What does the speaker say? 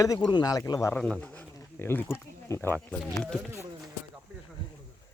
எழுதி கொடுங்க, நாளைக்கெல்லாம் வர்றேன் நான். எழுதி கொடுத்து இழுத்துட்டு.